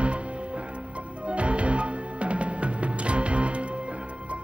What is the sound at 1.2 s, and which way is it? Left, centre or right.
Music, right.